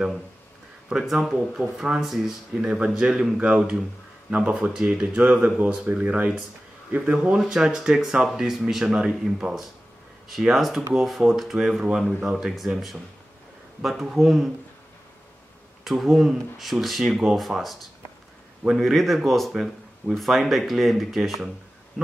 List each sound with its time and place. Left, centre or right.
0.8 s speech: centre
4.4 s speech: centre
7.3 s speech: centre
15.8 s speech: centre